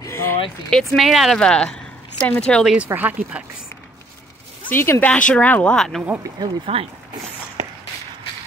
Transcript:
Oh, I see. It's made out of a same material they use for hockey pucks. So you can bash it around a lot and it won't be, it'll be fine.